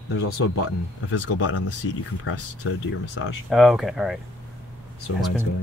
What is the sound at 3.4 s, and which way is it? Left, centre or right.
Speech, centre.